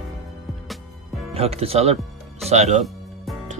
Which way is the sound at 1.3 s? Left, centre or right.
Right.